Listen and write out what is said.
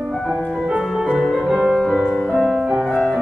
(no speech)